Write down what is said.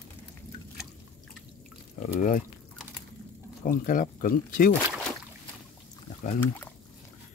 Ừ ơi, con cá lóc cứng xíu à. Đặt lại luôn.